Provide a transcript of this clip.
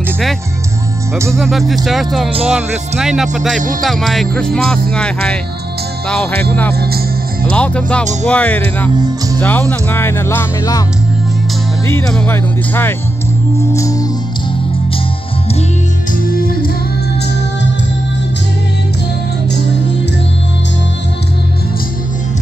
Di the. Baptist Church tuang luan 74 bu takmei Christmas ngai hei. Tau hei kumna alau thum thau kaguay rui na zaucna ngaina lamei lang kadina bam gay tuang di the.